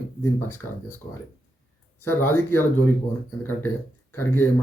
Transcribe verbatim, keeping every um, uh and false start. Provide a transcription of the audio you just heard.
దీన్ని పరిష్కారం చేసుకోవాలి. సార్, రాజకీయాల జోలికి పోను, ఎందుకంటే ఖర్గే.